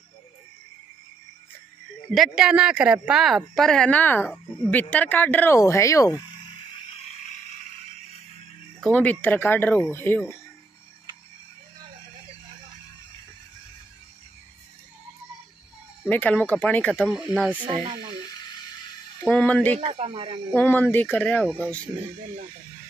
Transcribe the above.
डट्या ना करे पा, पर है ना, भीतर का डर हो है यो। कहूँ भीतर का डर हो है यो। मेरे ख्याल में का पानी खत्म ना से। ना, ना, ना। वो मंदी कर रहा होगा उसने।